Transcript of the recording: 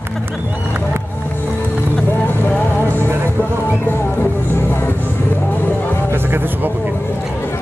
Κάτσε να καθίσω εγώ από εκεί.